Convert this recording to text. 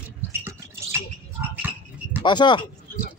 Pasa.